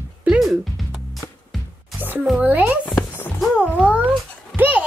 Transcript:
Blue. Smallest, small, big.